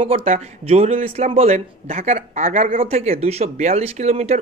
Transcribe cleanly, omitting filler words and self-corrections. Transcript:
কর্মকর্তা জহিরুল ইসলাম বলেন, ঢাকার আগারগাঁও থেকে 242 কিলোমিটার।